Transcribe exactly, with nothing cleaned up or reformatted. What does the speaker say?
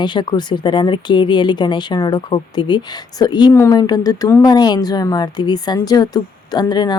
ಗಣೇಶ ಕೂರಿಸಿರ್ತಾರೆ, ಅಂದರೆ ಕೇರಿಯಲ್ಲಿ ಗಣೇಶ ನೋಡೋಕೆ ಹೋಗ್ತೀವಿ. ಸೊ ಈ ಮೂಮೆಂಟ್ ಅಂತೂ ತುಂಬಾ ಎಂಜಾಯ್ ಮಾಡ್ತೀವಿ ಸಂಜೆ ಹೊತ್ತು. ಅಂದರೆ ನಾವು.